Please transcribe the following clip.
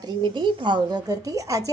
ત્રિવેદી ભાવનગરથી. આજે.